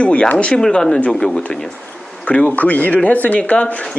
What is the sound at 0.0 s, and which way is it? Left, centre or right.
Speech, left.